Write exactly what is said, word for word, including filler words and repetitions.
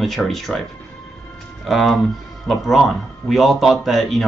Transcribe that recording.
The charity stripe. Um, LeBron, we all thought that, you know,